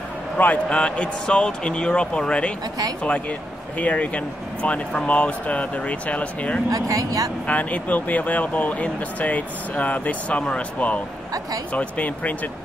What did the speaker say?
Right, it's sold in Europe already. Okay. So like here you can find it from most the retailers here. Okay, yeah. And it will be available in the States this summer as well. Okay. So it's being printed.